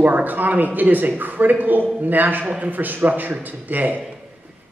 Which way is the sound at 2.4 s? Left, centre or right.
Right.